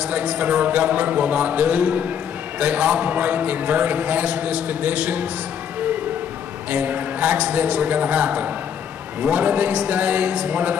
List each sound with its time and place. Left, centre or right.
0.0 s a man's voice: centre
6.7 s a man's voice: right